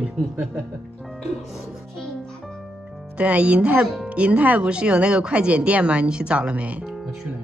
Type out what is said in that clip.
对啊，银泰不是有那个快检店吗？你去找了没？我去了。